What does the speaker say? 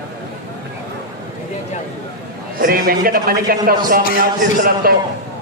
శ్రీ వెంకట మణికంఠ స్వామి ఆశీస్సులతో.